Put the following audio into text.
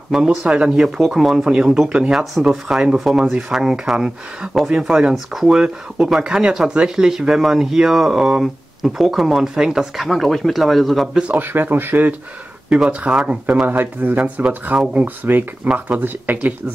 Man muss halt dann hier Pokémon von ihrem dunklen Herzen befreien, bevor man sie fangen kann. War auf jeden Fall ganz cool. Und man kann ja tatsächlich, wenn man hier ein Pokémon fängt, das kann man, glaube ich, mittlerweile sogar bis auf Schwert und Schild übertragen, wenn man halt diesen ganzen Übertragungsweg macht, was ich eigentlich